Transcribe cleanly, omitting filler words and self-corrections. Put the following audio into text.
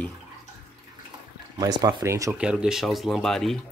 Mais pra frente eu quero deixar os lambari.